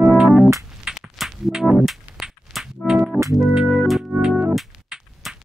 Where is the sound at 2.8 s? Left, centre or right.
Centre.